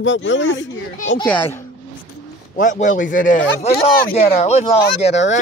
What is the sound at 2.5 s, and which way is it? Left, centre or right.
Speech, left.